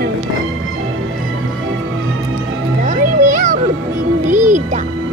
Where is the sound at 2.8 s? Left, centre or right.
Right.